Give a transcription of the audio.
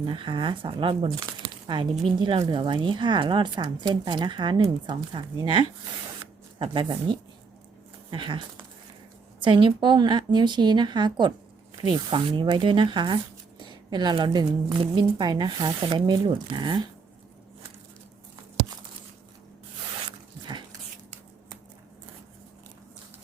นะคะสอดลอดบนปลายริบบิ้นที่เราเหลือไว้นี้ค่ะ ลอด3เส้นไปนะคะ1 2 3นี้นะ สอดไปแบบนี้ นะคะ ใช้นิ้วโป้งนะนิ้วชี้นะคะ กดกลีบฝั่งนี้ไว้ด้วยนะคะ เวลาเราดึงริบบิ้นไปนะคะ จะได้ไม่หลุดนะ ค่ะ